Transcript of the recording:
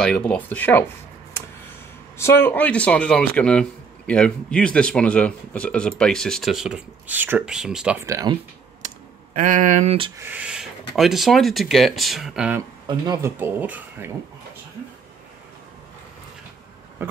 Available off the shelf. So I decided I was going to, use this one as a basis to sort of strip some stuff down. And I decided to get another board. Hang on a second. I